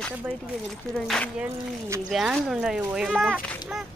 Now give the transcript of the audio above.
బయటికి వెళ్ళి చూడండి ఎన్ని వ్యాన్లు ఉన్నాయి ఓయమ్మ.